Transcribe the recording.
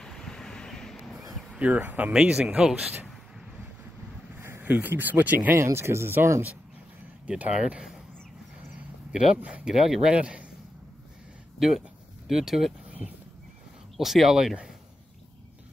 Your amazing host, who keeps switching hands because his arms get tired. Get up, get out, get rad. Do it. Do it to it. We'll see y'all later.